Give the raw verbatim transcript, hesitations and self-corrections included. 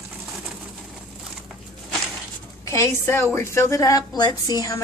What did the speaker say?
Okay, so we filled it up. Let's see how much.